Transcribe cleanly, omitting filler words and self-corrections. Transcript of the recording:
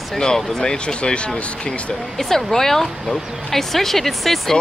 No, the main translation is King's Day. Is it royal? Nope. I searched it, it says.